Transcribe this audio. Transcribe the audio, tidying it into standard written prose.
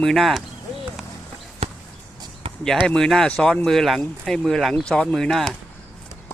มือหน้า อย่าให้มือหน้าซ้อนมือหลัง ให้มือหลังซ้อนมือหน้า